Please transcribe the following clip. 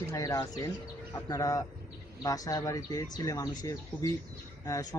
ভাইয়েরা আছেন, আপনারা বাসা বাড়িতে ছেলে মানুষের খুবই।